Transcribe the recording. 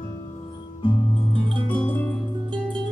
(no speech)